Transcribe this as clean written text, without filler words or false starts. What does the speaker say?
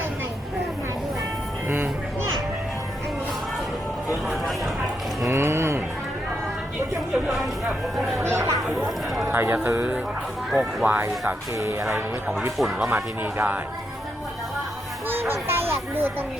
ใหม่เพิ่มมาด้วย อืม เนี่ย อันนี้ อืม ใครจะซื้อพวกไวน์สาเกอะไรนี้ของญี่ปุ่นก็มาที่นี่ได้ นี่มินตาอยากดูตรง